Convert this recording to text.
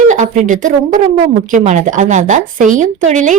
அப்படின்றது ரொம்ப ரொம்ப முக்கியமானது. அதனால்தான் செய்யும் தொழிலை